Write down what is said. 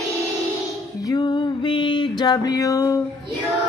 U V W.